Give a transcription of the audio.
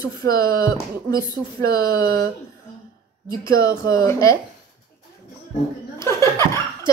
Le souffle du cœur est.